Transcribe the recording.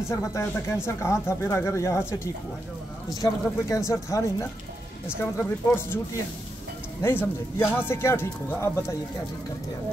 Cancer बताया था, cancer कहाँ था फिर अगर यहाँ से ठीक हुआ? इसका मतलब कोई कैंसर था नहीं ना, इसका मतलब रिपोर्ट्स झूठी है। नहीं समझे? यहाँ से क्या ठीक होगा आप बताइए, क्या ठीक करते हैं?